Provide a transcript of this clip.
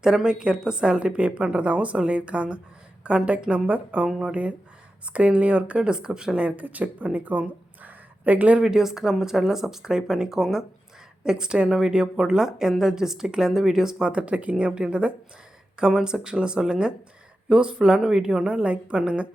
திறமைக்கேற்ப salary பே பண்ணுறதாகவும் சொல்லியிருக்காங்க. Contact number அவங்களுடைய ஸ்க்ரீன்லேயும் இருக்குது, டிஸ்கிரிப்ஷன்லேயும் இருக்குது, செக் பண்ணிக்கோங்க. ரெகுலர் வீடியோஸ்க்கு நம்ம சேனலை சப்ஸ்கிரைப் பண்ணிக்கோங்க. நெக்ஸ்ட்டு என்ன வீடியோ போடலாம், எந்த டிஸ்ட்ரிக்ட்லேருந்து வீடியோஸ் பார்த்துட்ருக்கீங்க அப்படின்றத கமெண்ட் செக்ஷனில் சொல்லுங்கள். யூஸ்ஃபுல்லான வீடியோனால் லைக் பண்ணுங்கள்.